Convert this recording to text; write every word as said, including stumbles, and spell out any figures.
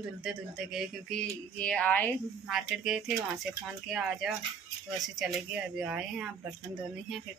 धुलते धुलते गए, क्योंकि ये आए मार्केट गए थे, वहाँ से फ़ोन किया आ जा, तो ऐसे चले गए। अभी आए हैं, अब बर्तन धोने हैं फिर।